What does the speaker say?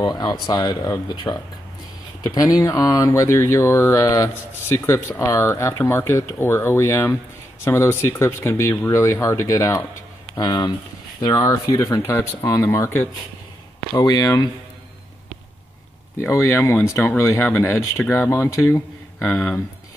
Outside of the truck. Depending on whether your C-clips are aftermarket or OEM, some of those C-clips can be really hard to get out. There are a few different types on the market. OEM, the OEM ones don't really have an edge to grab onto.